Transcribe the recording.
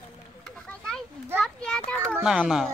না না।